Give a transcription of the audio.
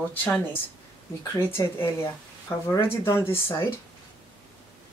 Channels we created earlier. I've already done this side.